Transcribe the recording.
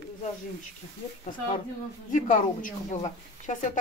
Зажимчики. Вот у нас где коробочка была. Сейчас я.